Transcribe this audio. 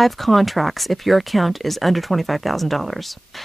contracts if your account is under $25,000.